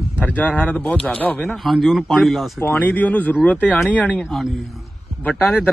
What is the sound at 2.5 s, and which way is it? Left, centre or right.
Speech, left.